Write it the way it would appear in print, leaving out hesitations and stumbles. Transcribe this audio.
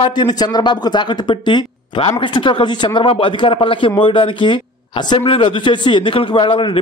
పార్టీని చంద్రబాబుకు తాకట్టు పెట్టి రామకృష్ణతో కలిసి చంద్రబాబు అధికార పల్లకి మోయడానికి అసెంబ్లీని రద్దు చేసి ఎన్నికలకు వెళ్లాలని.